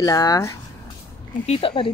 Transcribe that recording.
Sila. Nakita ta.